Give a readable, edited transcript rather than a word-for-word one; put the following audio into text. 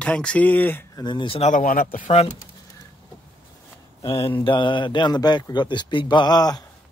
Tanks here, and then there's another one up the front. And down the back we've got this big bar.